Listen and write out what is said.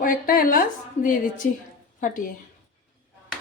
কয়েকটা এলাচ দিয়ে দিচ্ছি ফাটিয়ে।